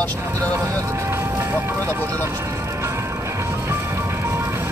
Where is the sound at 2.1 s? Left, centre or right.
Right.